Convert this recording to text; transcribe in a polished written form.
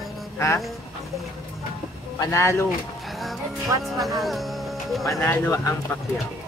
Ha? Panalo. What's panalo? Panalo ang Pacquiao.